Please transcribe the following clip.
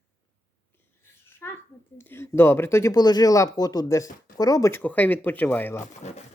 Шахмати. Добре, тоді положи лапку отут десь в коробочку, хай відпочиває лапка.